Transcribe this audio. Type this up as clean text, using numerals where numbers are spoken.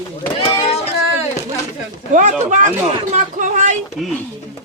ও তোমার মাখো ভাই।